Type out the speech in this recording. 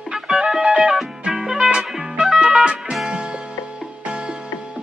(no speech)